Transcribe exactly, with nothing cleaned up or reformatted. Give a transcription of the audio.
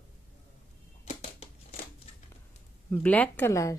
Black color.